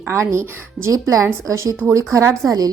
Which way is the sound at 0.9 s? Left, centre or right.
Right.